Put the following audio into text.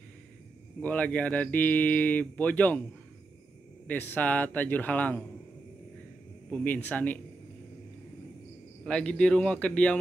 Gue lagi ada di Bojong, Desa Tajurhalang, Bumi Insani. Lagi di rumah kediaman.